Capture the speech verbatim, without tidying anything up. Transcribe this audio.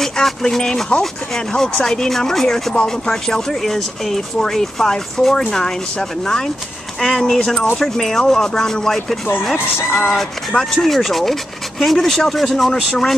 The aptly named Hulk, and Hulk's I D number here at the Baldwin Park Shelter is A four eight five four nine seven nine. And he's an altered male, a brown and white pit bull mix, uh, about two years old. Came to the shelter as an owner surrender.